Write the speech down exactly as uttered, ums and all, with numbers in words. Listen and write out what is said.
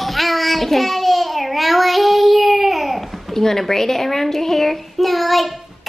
I want to Okay. cut it around my hair. You gonna braid it around your hair? No, like.